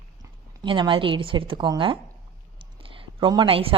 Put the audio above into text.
இந்த மாதிரி இடித்து எடுத்துக்கோங்க. ரொம்ப நைஸாக.